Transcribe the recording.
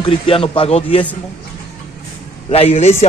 Cristiano pagó diezmo. La iglesia.